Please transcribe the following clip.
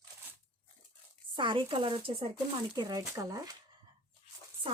Sari colour వచ్చేసరికి మనకి red colour.